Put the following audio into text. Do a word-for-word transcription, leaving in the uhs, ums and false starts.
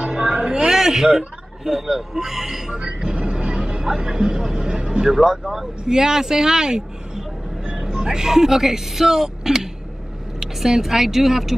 What? Look, look, look. Your vlog on? Yeah, say hi. Okay, so since I do have to